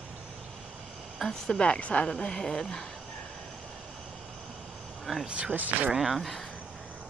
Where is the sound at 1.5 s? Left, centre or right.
Left.